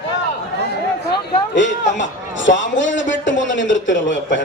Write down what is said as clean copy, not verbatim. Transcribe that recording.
ಏ ತಮ್ಮ, ಸ್ವಾಮಿಗಳನ್ನ ಬಿಟ್ಟು ಮುಂದೆ ನಿಂದಿರ್ತಿರಲ್ವ ಯಪ್ಪ.